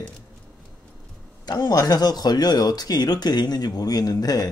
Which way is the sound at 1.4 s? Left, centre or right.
Left.